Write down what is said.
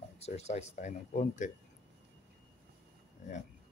Exercise tayo ng konti. Ayan.